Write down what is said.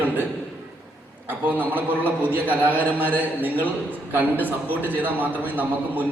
ഉണ്ട്. അപ്പോൾ നമ്മളെപ്പോലുള്ള പുതിയ കലാകാരന്മാരെ നിങ്ങൾ കണ്ട് സപ്പോർട്ട് ചെയ്താൽ മാത്രമേ നമുക്ക്.